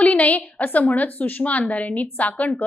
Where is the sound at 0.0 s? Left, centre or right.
Left.